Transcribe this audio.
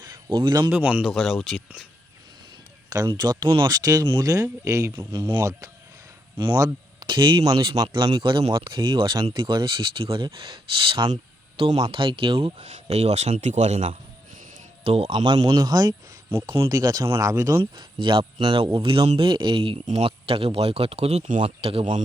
অবিলম্বে বন্ধ করা উচিত। কারণ যত নষ্টের মূলে এই মদ। মদ খেয়েই মানুষ মাতলামি করে, মদ খেয়েই অশান্তি করে, সৃষ্টি করে। শান্ত মাথায় কেউ এই অশান্তি করে না। তো আমার মনে হয় মুখ্যমন্ত্রীর কাছে আমার আবেদন যে আপনারা অবিলম্বে এই মদটাকে বয়কট করুন, মদটাকে বন্ধ।